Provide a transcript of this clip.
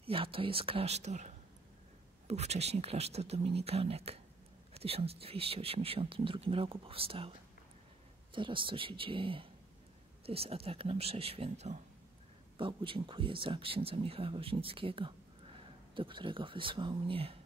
Ja, to jest klasztor. Był wcześniej klasztor Dominikanek. W 1282 roku powstały. Teraz co się dzieje? To jest atak na mszę świętą. Bogu dziękuję za księdza Michała Woźnickiego, do którego wysłał mnie.